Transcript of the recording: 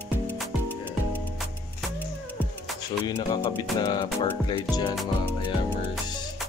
So yung nakakabit na park light dyan mga kayamers.